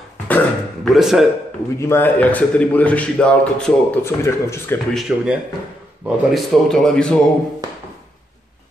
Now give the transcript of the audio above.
Uvidíme, jak se tedy bude řešit dál to, co mi řeknou v České pojišťovně. No a tady s tou televizou.